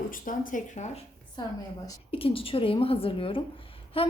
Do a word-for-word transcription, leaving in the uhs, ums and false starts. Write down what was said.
Uçtan tekrar sarmaya başlıyorum. İkinci çöreğimi hazırlıyorum. Hem